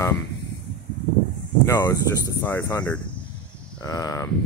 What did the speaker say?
No, it's just a 500.